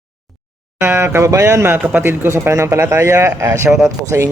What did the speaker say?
Mga kababayan, mga kapatid ko sa pananampalataya, shout out po sa inyo.